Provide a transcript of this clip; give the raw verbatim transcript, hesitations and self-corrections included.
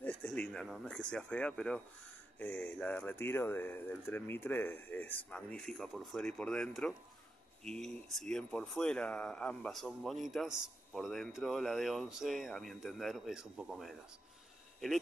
Esta es linda, ¿no? No es que sea fea, pero eh, la de Retiro de, del tren Mitre es magnífica por fuera y por dentro. Y si bien por fuera ambas son bonitas, por dentro la de Once, a mi entender, es un poco menos. El